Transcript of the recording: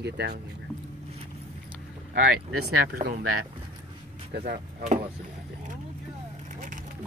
Get that on camera. Alright, this snapper's going back because I don't know what to do with it.